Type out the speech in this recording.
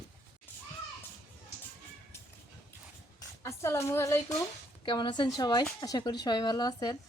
আসসালামু আলাইকুম, কেমন আছেন সবাই? আশা করি সবাই ভালো আছেন।